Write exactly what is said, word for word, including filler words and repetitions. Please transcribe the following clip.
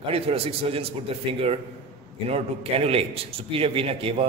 Cardiothoracic surgeons put their finger in order to cannulate superior vena cava.